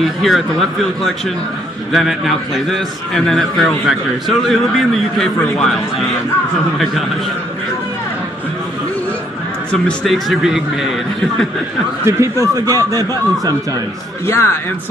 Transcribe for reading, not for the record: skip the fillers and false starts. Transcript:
here at the Leftfield Collection, then at Now Play This, and then at Feral Vector. So it'll be in the UK for a while. Oh my gosh. Some mistakes are being made. Do people forget their buttons sometimes? Yeah, and